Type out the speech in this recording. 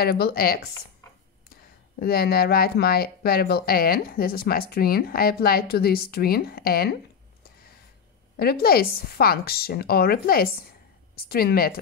Variable x. Then I write my variable n. This is my string. I apply to this string n. Replace function or replace string method.